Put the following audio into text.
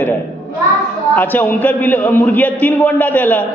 रहे। अच्छा, उनकर मुर्गिया 3 गो अंडा देला।